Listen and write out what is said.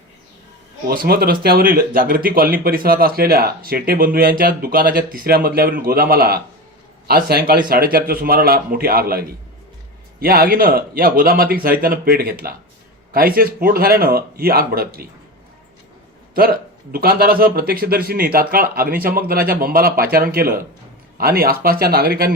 वसमत रस्त्यावरील जागृती कॉलनी परिसरात असलेल्या शेटे बंधू यांच्या दुकानाच्या तिसऱ्या मजल्यावरील गोदामाला आज सायंकाळी 4:30च्या सुमाराला मोठी आग लागली. या आगीनं या गोदामातील साहित्यानं पेट घेतला. काहीसे स्फोट झाल्यानं ही आग भडकली. तर दुकानदारासह प्रत्यक्षदर्शींनी तात्काळ अग्निशामक दलाच्या बंबाला पाचारण केलं आणि आसपासच्या नागरिकांनी.